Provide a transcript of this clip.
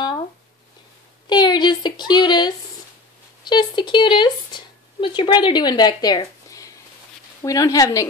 They're just the cutest. Just the cutest. What's your brother doing back there? We don't have nicknames.